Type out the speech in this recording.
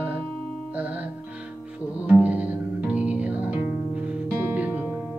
I forget the unforgivable.